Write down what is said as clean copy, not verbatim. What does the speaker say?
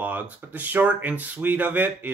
But the short and sweet of it